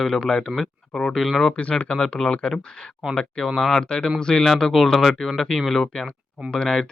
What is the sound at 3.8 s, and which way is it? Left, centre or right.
Speech, centre.